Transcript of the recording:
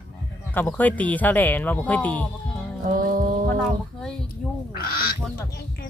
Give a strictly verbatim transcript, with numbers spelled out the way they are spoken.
ก็บ่เคยตีเท่าแหล่แม่นบ่บ่เคยตี บ่เคย โอ้ เพราะน้องบ่เคยยุ่งเป็นคนแบบ